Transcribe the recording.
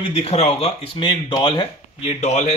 भी दिख रहा होगा, इसमें एक डॉल है, ये डॉल है।